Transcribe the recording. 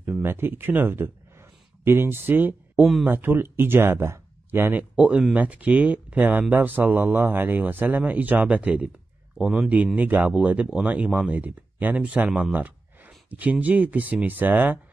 Ümməti iki növdür. Birincisi, ummətul icabə. Yəni, o ümmət ki, Peyğəmbər sallallahu aleyhi və səlləmə icabət edib, onun dinini qəbul edib, ona iman edib. Yəni, müsəlmanlar. İkinci qism isə